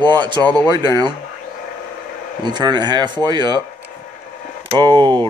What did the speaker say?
Watts all the way down. I'm gonna turn it halfway up. Oh,